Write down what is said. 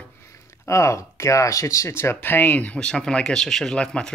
Oh gosh, it's a pain with something like this. I should have left my